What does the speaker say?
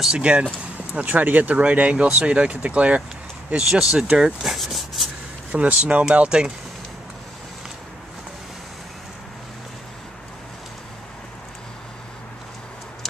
Again, I'll try to get the right angle so you don't get the glare. It's just the dirt from the snow melting.